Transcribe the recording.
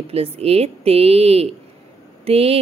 Plus A, te. Te.